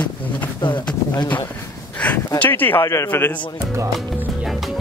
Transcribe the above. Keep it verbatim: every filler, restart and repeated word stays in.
I'm too dehydrated for this.